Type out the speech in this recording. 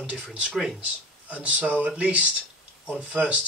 Different screens. And so at least on first